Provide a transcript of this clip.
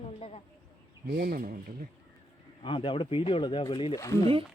മൂന്നെണ്ണം ഉണ്ടല്ലേ? ആ, അതെ, അവിടെ പീലിയുള്ളത് ആ വെളിയിൽ.